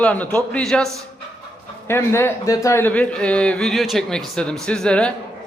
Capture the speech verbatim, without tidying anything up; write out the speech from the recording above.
Toplayacağız. Hem de detaylı bir e, video çekmek istedim sizlere.